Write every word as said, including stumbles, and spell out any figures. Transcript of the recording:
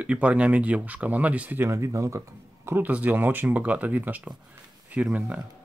И парням, и девушкам. Она действительно видно, ну как круто сделана, очень богато. Видно, что фирменная.